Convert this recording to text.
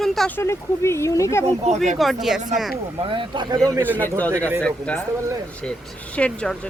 তো আসলে খুবই ইউনিক এবং খুবই গর্জিয়াস। হ্যাঁ, মানে টাকা দিয়েও মেলে না ধরতে গেলে এরকম, বুঝতে পারলেন? Shade georgette.